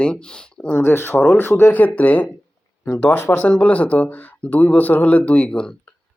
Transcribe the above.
যে সরল সুদের ক্ষেত্রে 10% বলেছে, তো 2 বছর হলে 2 গুণ।